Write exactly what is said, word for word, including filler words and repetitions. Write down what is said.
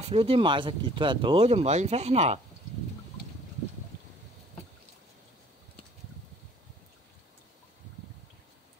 Frio demais aqui, tu é doido, vai invernar.